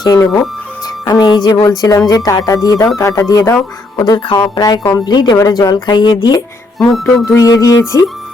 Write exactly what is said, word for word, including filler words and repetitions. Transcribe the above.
খেয়ে নেবো। আমি এই যে বলছিলাম যে টাটা দিয়ে দাও, টাটা দিয়ে দাও, ওদের খাওয়া প্রায় কমপ্লিট। এবারে জল খাইয়ে দিয়ে মুখ টুক ধুইয়ে দিয়েছি।